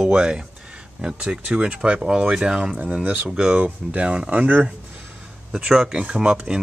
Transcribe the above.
Way. I'm going to take 2-inch pipe all the way down, and then this will go down under the truck and come up in.